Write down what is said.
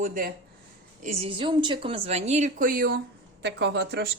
Буде з ізюмчиком, з ванількою, такого трошки.